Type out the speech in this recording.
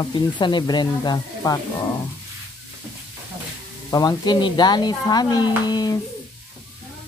Pinsan ni Brenda. Pak, oh. Pamangkin ni Danny Samis.